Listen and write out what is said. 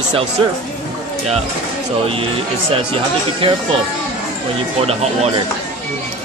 Self-serve. Yeah. So it says you have to be careful when you pour the hot water.